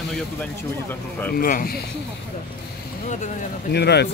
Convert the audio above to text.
Но я туда ничего не загружаю. Да. Не нравится.